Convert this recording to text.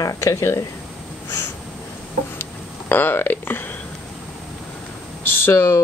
Calculator. Alright. So.